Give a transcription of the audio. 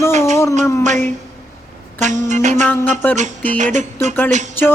നമ്മൾ കണ്ണിമാങ്ങ പെറുക്കിയെടുത്തു കളിച്ചോ.